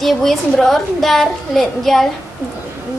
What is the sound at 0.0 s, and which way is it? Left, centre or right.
A child's voice, centre.